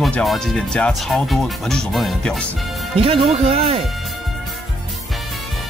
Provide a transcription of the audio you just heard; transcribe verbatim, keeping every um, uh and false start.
夹娃娃机店夹超多玩具总动员的吊饰，你看可不可爱？